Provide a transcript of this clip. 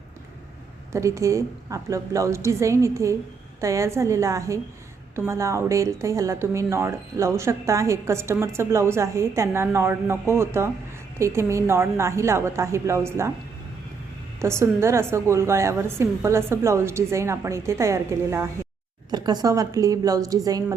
तर इथे आपलं ब्लाऊज डिझाईन इथे तयार झालेलं आहे. तुम्हाला आवडेल तर ह्याला तुम्ही नॉड लावू शकता. हे कस्टमरचं ब्लाऊज आहे, त्यांना नॉड नको होतं, तर इथे मी नॉड नाही लावत आहे ब्लाऊजला. तर सुंदर असं गोलगळ्यावर सिंपल असं ब्लाऊज डिझाईन आपण इथे तयार केलेलं आहे. तर कसं वाटली ब्लाऊज डिझाईन? मला